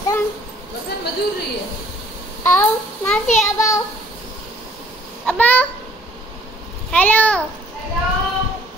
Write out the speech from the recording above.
बसन मजूर रही है। आओ मासी, अब आओ, अब आओ। हेलो।